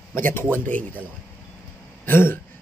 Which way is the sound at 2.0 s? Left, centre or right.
Left.